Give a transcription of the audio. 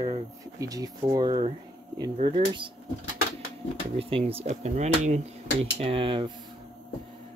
Of EG4 inverters. Everything's up and running. We have